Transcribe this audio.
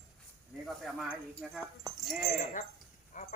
อันนี้ก็ไปเอามาอีกนะครับนี่ ครับ